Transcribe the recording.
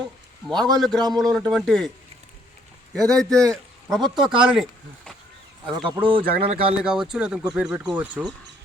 మోగల్లు గ్రామంలో ఉన్నటువంటి ఏదైతే ప్రభుత్వ కాలనీ, అది ఒకప్పుడు జగనన్న కాలనీ కావచ్చు, లేదా ఇంకో పేరు పెట్టుకోవచ్చు.